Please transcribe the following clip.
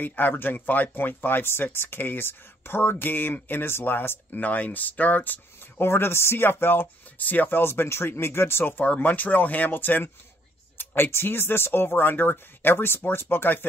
Averaging 5.56 Ks per game in his last 9 starts. Over to the CFL. CFL's been treating me good so far. Montreal Hamilton. I teased this over under. Every sports book I